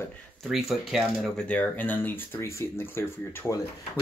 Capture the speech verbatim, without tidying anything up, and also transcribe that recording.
Three foot cabinet over there, and then leave three feet in the clear for your toilet.